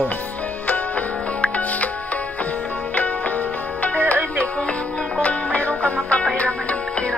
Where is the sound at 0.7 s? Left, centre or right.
Left.